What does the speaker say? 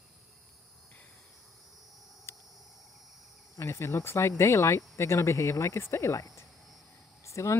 And if it looks like daylight, they're going to behave like it's daylight. Still on.